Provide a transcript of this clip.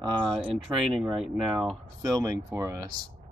in training right now, filming for us.